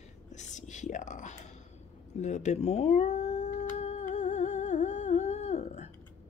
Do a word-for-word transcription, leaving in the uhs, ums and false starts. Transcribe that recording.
Let's see here. A little bit more.